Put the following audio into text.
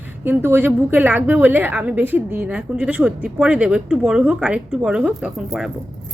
কিন্তু ওই যে বুকে লাগবে বলে আমি বেশি দিই না এখন, যেটা সত্যি। পরে দেবো, একটু বড় হোক, আর একটু বড় হোক, তখন পরাবো।